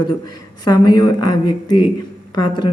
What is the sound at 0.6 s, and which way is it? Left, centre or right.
Speech, centre.